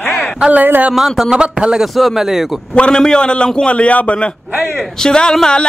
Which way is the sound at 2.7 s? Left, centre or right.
Left.